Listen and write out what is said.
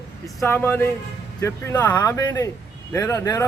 ఇస్తామని చెప్పిన హామీని.